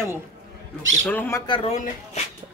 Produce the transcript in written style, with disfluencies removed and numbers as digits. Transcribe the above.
Lo que son los macarrones.